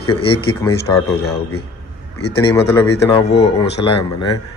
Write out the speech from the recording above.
एक किक में ही स्टार्ट हो जाओगी। इतनी मतलब इतना वो हौसला है मैंने।